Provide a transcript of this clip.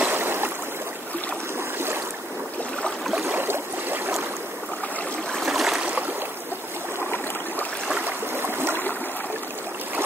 (no speech)